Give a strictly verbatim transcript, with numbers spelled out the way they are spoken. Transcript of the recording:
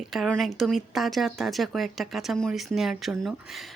কারণ একদমই তাজা তাজা কয়েকটা কাঁচামরিচ নেওয়ার জন্য।